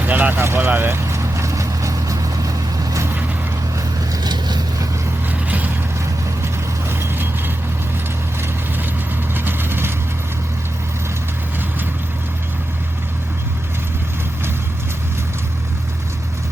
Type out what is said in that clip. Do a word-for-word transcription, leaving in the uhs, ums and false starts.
ધડાકા બોલાવે.